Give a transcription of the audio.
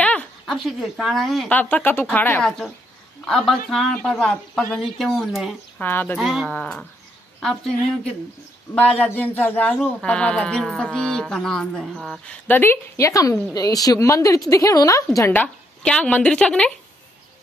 क्या? अब सीधे खाना है। तब तक का तू खाना है। अब खाना पर पता नहीं क्यों होने। हाँ दादी हाँ। अब तो नहीं कि 12 दिन तक डालो, 12 दिन पति खाना है। हाँ दादी ये कम शिव मंदिर दिखेणु ना झंडा, क्या मंदिर चगने?